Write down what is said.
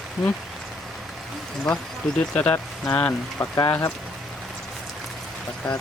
เห็นบ่ ดึดๆ ดัดๆ นั่น ปากกาครับ ปากกา